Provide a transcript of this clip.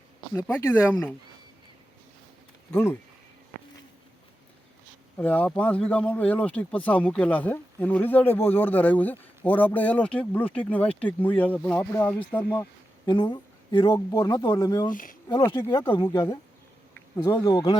અને પાકી જાય આમને ઘણું. એટલે આ 5 વીઘામાં આપણે યલો સ્ટીક 50 મૂકેલા છે, એનું રિઝલ્ટ બહુ જોરદાર આવ્યું છે. ઓર આપણે yellow stick, blue stick ને વ્હાઇટ સ્ટીક મૂક્યા છે, પણ આપણે આ વિસ્તારમાં એનું એ રોગ પોર નહોતો એટલે મેં યલો સ્ટીક એક જ મૂક્યા છે. જોજો ઘણા.